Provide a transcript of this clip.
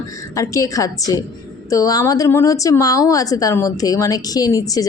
আর কে খাচ্ছে। তো আমাদের মনে হচ্ছে মাও আছে তার মধ্যে, মানে খেয়ে নিচ্ছে।